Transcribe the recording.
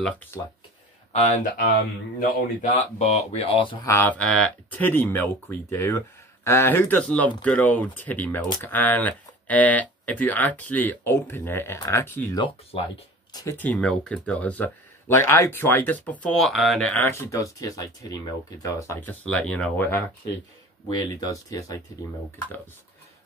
Looks like. And not only that, but we also have titty milk we do. Who doesn't love good old titty milk? And if you actually open it, it actually looks like titty milk, it does. Like, I've tried this before, and it actually does taste like titty milk, it does. Like, just to let you know, it actually really does taste like titty milk, it does.